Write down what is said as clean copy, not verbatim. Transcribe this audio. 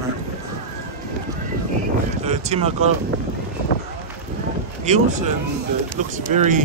So Tima got eels and it looks very